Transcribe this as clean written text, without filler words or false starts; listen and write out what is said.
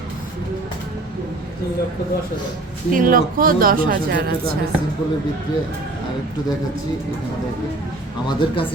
3,10,000। 3,10,000, আচ্ছা। আমি সিম্পলের ভিতরে আরেকটু দেখাচ্ছি, এখানে দেখেন আমাদের কাছে।